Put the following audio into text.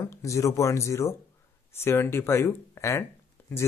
0.0, 75 and 0.